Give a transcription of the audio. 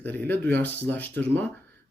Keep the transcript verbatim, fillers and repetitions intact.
Ile duyarsızlaştırma.